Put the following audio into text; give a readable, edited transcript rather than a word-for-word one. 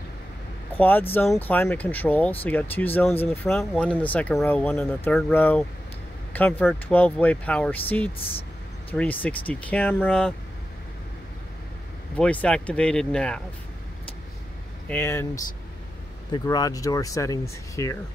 Quad zone climate control, so you got two zones in the front, one in the second row, one in the third row. Comfort 12-way power seats, 360 camera, voice activated nav, and the garage door settings here.